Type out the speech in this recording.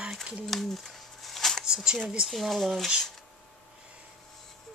Ai, que lindo. Só tinha visto na loja.